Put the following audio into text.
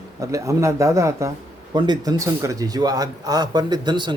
એટલે આમના દાદા હતા પંડિત ધનશંકરજી. જો આ પંડિત ધનશંકર.